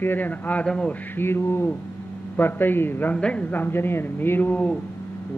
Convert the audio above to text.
شیرین آدم و شیرو، پر تئی رندیں زہم جنین میرو۔